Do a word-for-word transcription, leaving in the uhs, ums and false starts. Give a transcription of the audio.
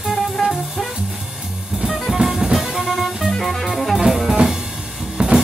(no speech)